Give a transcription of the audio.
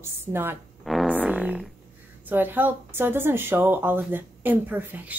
Not see. So it helps, so it doesn't show all of the imperfections.